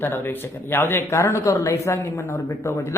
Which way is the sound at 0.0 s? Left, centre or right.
Left.